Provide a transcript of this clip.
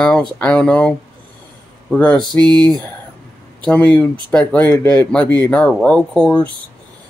Else. I don't know. We're going to see. Some of you speculated that it might be another road course.